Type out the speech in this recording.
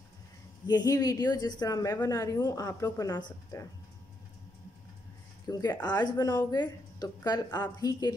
यही वीडियो जिस तरह मैं बना रही हूँ आप लोग बना सकते हैं, क्योंकि आज बनाओगे तो कल आप ही के।